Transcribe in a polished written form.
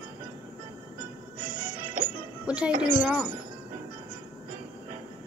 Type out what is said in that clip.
What did I do wrong?